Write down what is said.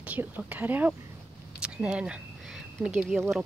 Cute little cutout. And then I'm going to give you a little